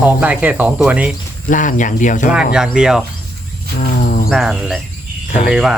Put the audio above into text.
ออกได้แค่สองตัวนี้ ล่างอย่างเดียวใช่ไหม ล่างอย่างเดียว อ๋อ นั่นแหละก็เลยว่า